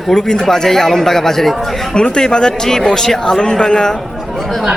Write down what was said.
গরু কিন্তু পাওয়া যায় এই আলমডাঙ্গা বাজারে। মূলত এই বাজারটি বসে আলমডাঙ্গা।